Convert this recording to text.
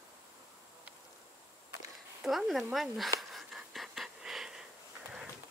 Да ладно, нормально.